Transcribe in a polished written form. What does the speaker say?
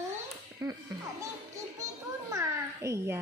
Iya.